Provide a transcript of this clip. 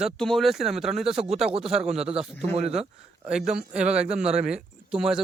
जर तुंबवली असली ना मित्रांनो, तसं गोता गोता सारखं होऊन जातं. जास्त तुंबवली तर एकदम, हे बघा, एकदम नरम आहे. तुंबायचा.